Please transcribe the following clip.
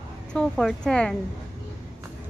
2 for 10.